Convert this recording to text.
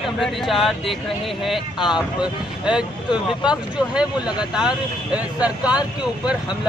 अमृत विचार देख रहे हैं आप। विपक्ष जो है वो लगातार सरकार के ऊपर हमला।